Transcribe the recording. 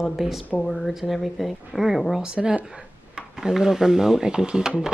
All the baseboards and everything. All right, we're all set up. My little remote I can keep in